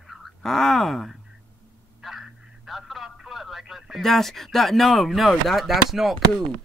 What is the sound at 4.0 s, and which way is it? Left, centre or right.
Speech, centre.